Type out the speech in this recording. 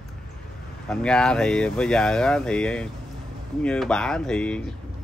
Thành ra thì bây giờ thì cũng như bả thì.